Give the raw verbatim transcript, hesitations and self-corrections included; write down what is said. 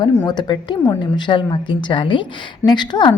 మూత పెట్టి మూడు నిమిషాలు మగ్గించాలి. నెక్స్ట్.